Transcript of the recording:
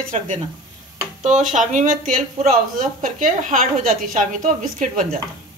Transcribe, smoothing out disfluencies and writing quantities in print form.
रख देना, तो शामी में तेल पूरा ऑब्जर्व करके हार्ड हो जाती शामी, तो बिस्किट बन जाता।